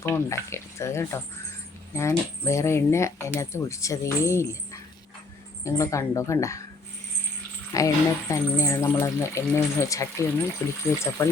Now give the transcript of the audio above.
ഉണ്ടാക്കിയെടുത്തത് കേട്ടോ. ഞാൻ വേറെ എണ്ണ അതിനകത്ത് ഒഴിച്ചതേയില്ല. നിങ്ങൾ കണ്ടോ, കണ്ട ആ എണ്ണ തന്നെയാണ് നമ്മളന്ന് എണ്ണ ഒന്ന് ചട്ടി ഒന്ന് കുലുക്കി വെച്ചപ്പോൾ.